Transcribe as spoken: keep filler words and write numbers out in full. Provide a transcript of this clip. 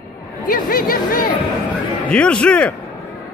Держи, держи! Держи!